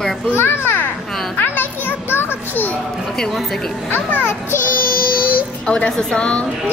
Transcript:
Mama, I make you a dog cheese. Okay, 1 second. I'm a cheese. Oh, that's a song?